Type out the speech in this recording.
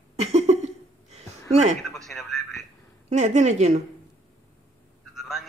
Ναι. Κοίτα πώς είναι, βλέπεις. Ναι, τι είναι εκείνο; Το ταβάνι.